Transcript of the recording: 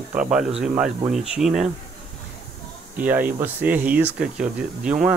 Trabalhozinho mais bonitinho, né? E aí você risca aqui, ó, de uma.